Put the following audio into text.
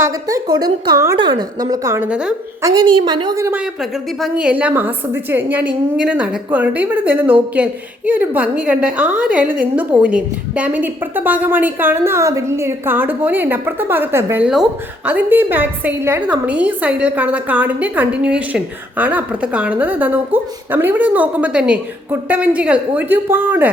ഭാഗത്ത് കൊടും കാടാണ് നമ്മൾ കാണുന്നത്. അങ്ങനെ ഈ മനോഹരമായ പ്രകൃതി ഭംഗിയെല്ലാം ആസ്വദിച്ച് ഞാൻ ഇങ്ങനെ നടക്കുകയാണ് കേട്ടോ. ഇവിടെ നിന്ന് നോക്കിയാൽ ഈ ഒരു ഭംഗി കണ്ട് ആരായാലും നിന്ന് പോയില്ലേ. ഡാമിന്റെ ഇപ്പുറത്തെ ഭാഗമാണ് ഈ കാണുന്ന ആ വലിയൊരു കാട് പോലെ. അതിന്റെ അപ്പുറത്തെ ഭാഗത്ത് വെള്ളവും അതിന്റെ ബാക്ക് സൈഡിലായിട്ട് നമ്മൾ ഈ സൈഡിൽ കാണുന്ന കാടിന്റെ കണ്ടിന്യൂവേഷൻ ആണ് അപ്പുറത്ത് കാണുന്നത്. ഇതാ നോക്കൂ, നമ്മളിവിടെ നോക്കുമ്പോൾ തന്നെ കുട്ടവഞ്ചികൾ ഒരുപാട്.